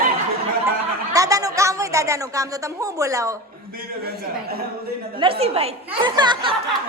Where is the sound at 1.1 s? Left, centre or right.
Centre.